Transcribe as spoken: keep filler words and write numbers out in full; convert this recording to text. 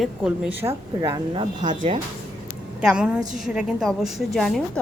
কলমি শাক রান্না ভাজা কেমন হয়েছে সেটা কিন্তু অবশ্যই জানিও। তো।